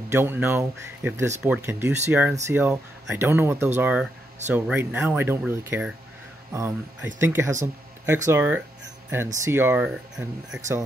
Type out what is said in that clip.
Don't know if this board can do CR and CL. I don't know what those are, so right now I don't really care. I think it has some XR and CR and XL.